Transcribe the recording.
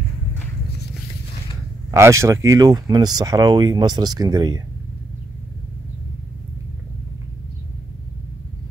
10 كيلو من الصحراوي مصر اسكندرية.